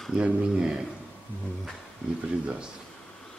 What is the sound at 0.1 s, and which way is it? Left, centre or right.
Speech, centre.